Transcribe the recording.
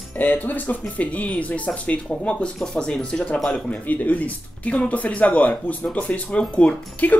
Toda vez que eu fico infeliz ou insatisfeito com alguma coisa que eu tô fazendo, seja trabalho ou com a minha vida, eu listo. O que que eu não tô feliz agora? Putz, não tô feliz com o meu corpo. O que que eu